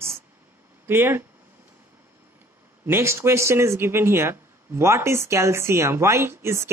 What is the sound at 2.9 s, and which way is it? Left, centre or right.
A woman's voice, right.